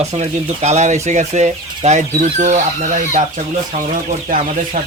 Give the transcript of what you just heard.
পশমের কিন্তু কালার এসে গেছে। তাই দ্রুত আপনারা এই বাচ্চাগুলো সংগ্রহ করতে আমাদের সাথে।